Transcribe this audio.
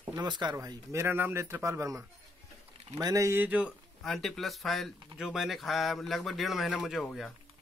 नमस्कार भाई, मेरा नाम नेत्रपाल वर्मा। मैंने ये जो aunty plus file जो मैंने खाया, लगभग 1.5 महीना मुझे हो गया।